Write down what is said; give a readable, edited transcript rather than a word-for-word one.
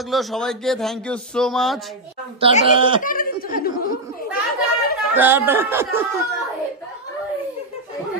লাগলো সবাইকে, thank you so much. Tata tata.